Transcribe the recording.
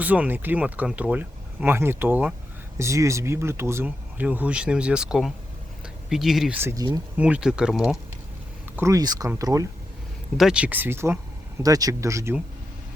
Зонний клімат-контроль, магнітола з USB, Bluetooth, гучним зв'язком, підігрів сидінь, мультикермо, круїз-контроль, датчик світла, датчик дождю.